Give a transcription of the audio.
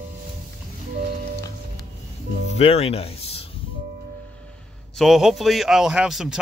Very nice. So hopefully I'll have some time.